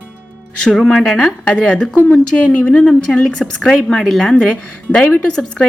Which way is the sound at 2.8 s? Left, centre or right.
Centre.